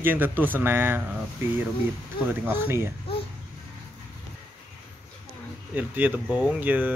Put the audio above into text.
យើងទៅទស្សនាពីរបៀបធ្វើទាំងអស់គ្នា។ ជាដំបូងយើ